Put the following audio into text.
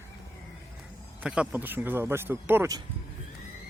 Така от Матушенька зала, бачите, тут поруч.